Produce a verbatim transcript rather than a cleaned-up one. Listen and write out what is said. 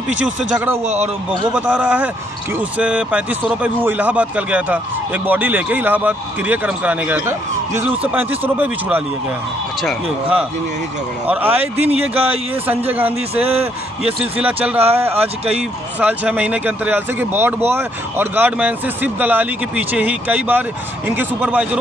पीछे उससे झगड़ा हुआ और वो बता रहा है कि उससे पैंतीस सौ रुपये भी वो इलाहाबाद कल गया था, एक बॉडी लेके इलाहाबाद क्रियाक्रम कराने गया था, जिसलिए उससे पैंतीस सौ रुपये भी छुड़ा लिए गया है। अच्छा। ये हाँ, और आए दिन ये गा, ये संजय गांधी से ये सिलसिला चल रहा है आज कई साल छः महीने के अंतराल से कि वार्ड बॉय और गार्ड मैन से सिर्फ दलाली के पीछे ही कई बार इनके सुपरवाइजरों।